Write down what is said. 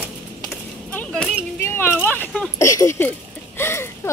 Ang galing, hindi umawak.